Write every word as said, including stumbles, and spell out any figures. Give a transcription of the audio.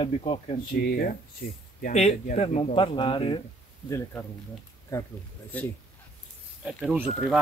Albicocche antiche. Sì, sì, e per non parlare antiche. Delle carrube. Carrube, sì. È per uso privato.